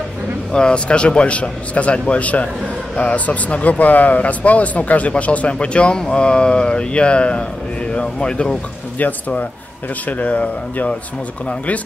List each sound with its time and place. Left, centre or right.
0.5 s a man's voice: centre
9.0 s a man's voice: left